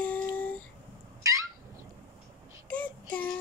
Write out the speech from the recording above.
تاتا.